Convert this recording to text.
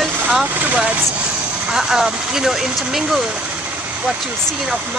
Afterwards, intermingle what you've seen of